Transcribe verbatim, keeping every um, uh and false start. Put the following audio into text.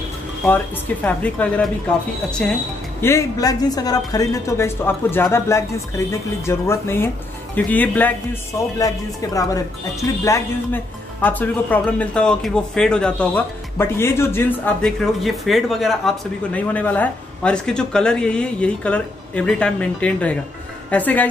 और इसके फैब्रिक वगैरह भी काफ़ी अच्छे हैं। ये ब्लैक जीन्स अगर आप खरीद लेते हो गाइस तो आपको ज़्यादा ब्लैक जीन्स खरीदने के लिए ज़रूरत नहीं है, क्योंकि ये ब्लैक जीन्स सौ ब्लैक जीन्स के बराबर है। Actually black jeans में आप सभी को प्रॉब्लम मिलता होगा कि वो फेड हो जाता होगा, बट ये जो जीन्स आप देख रहे हो ये फेड वगैरह आप सभी को नहीं होने वाला है। और इसके जो कलर यही है, यही colour every time maintain रहेगा। ऐसे गाइस।